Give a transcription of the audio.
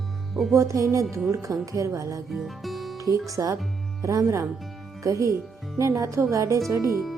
ઊભો થઈને ધૂળ ખંખેરવા લાગ્યો. ઠીક સાબ, રામ રામ કહી ને નાથો ગાડે ચડી.